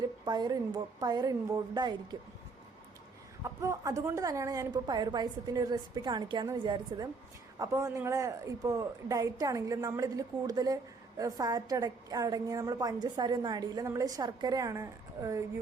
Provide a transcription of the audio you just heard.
പയർ ഇൻവോൾവ്ഡ് ആയിരിക്കും. അപ്പോൾ അതുകൊണ്ട് തന്നെയാണ് ഞാനിപ്പോൾ പയർ പായസത്തിന്റെ ഒരു റെസിപ്പി കാണിക്കാമെന്ന് വിചാരിച്ചത്. അപ്പോൾ നിങ്ങൾ ഇപ്പോൾ ഡയറ്റ് ആണെങ്കിലും നമ്മളിതിൽ കൂടുതൽ ഫാറ്റ് അടങ്ങിയ നമ്മൾ പഞ്ചസാര ഒന്നും ആഡ് ചെയ്യില്ല, നമ്മൾ ശർക്കരയാണ്.